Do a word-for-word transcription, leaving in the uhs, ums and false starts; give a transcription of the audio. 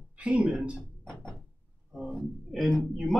payment. Um, and you might